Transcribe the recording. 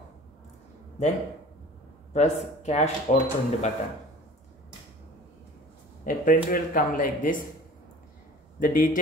Then press cash or print button. A print will come like this. The details.